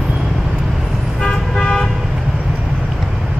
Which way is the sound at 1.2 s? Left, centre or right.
Centre.